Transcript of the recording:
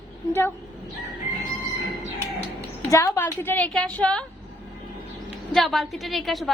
যাও যাও, বালতিটা রেখে আসো, যাও বালতিটা রেখে আসো।